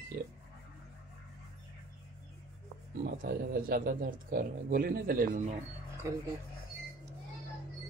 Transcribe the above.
ये माथा ज़्यादा ज़्यादा दर्द कर रहा है। गोली नहीं दिले नुनो? कल के।